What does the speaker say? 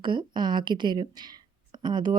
ആക്കിത്തരും. അതുപോലെ.